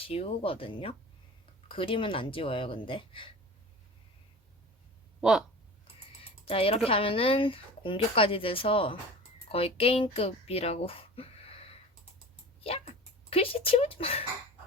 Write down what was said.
지우거든요. 그림은 안 지워요, 근데. 와. 자, 이렇게 하면은 공격까지 돼서 거의 게임급이라고. 야! 글씨 지우지 마!